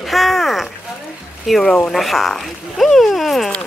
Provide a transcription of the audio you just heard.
5 ยูโรนะคะ